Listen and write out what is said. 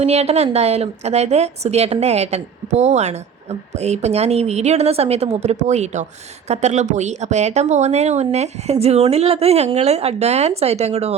സുനിയേട്ടൻ എന്തായാലും, അതായത് സുധിയേട്ടന്റെ ഏട്ടൻ പോവാണ്. ഇപ്പം ഞാൻ ഈ വീഡിയോ ഇടുന്ന സമയത്ത് മൂപ്പര് പോയി കേട്ടോ, ഖത്തറിൽ പോയി. അപ്പോൾ ഏട്ടൻ പോകുന്നതിന് മുന്നേ ജൂണിലുള്ളത് ഞങ്ങൾ അഡ്വാൻസ് ആയിട്ട് അങ്ങോട്ട്.